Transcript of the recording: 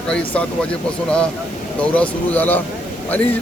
सकाळी 7 वाजेपासून हा दौरा सुरू झाला आणि.